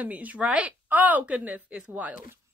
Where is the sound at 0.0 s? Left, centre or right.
Right.